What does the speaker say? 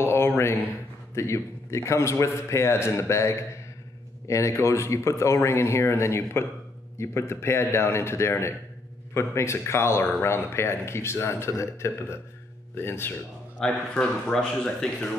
O-ring that it comes with pads in the bag, and it goes, you put the O-ring in here, and then you put the pad down into there, and it makes a collar around the pad and keeps it onto the tip of the insert. I prefer the brushes. I think they're a